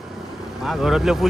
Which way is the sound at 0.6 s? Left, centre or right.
Centre.